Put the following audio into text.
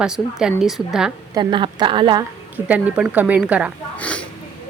पासून त्यांनीसुद्धा, त्यांना हप्ता आला की त्यांनी पण कमेंट करा.